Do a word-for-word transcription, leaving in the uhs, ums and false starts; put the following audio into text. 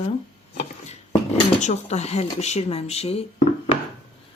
Yəni çox da həll bişirməmişik.